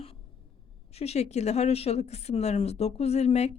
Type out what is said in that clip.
Şu şekilde haroşalı kısımlarımız 9 ilmek.